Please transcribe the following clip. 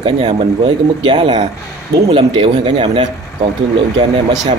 Cả nhà mình với cái mức giá là 45 triệu ha cả nhà mình ha. Còn thương lượng cho anh em ở xa.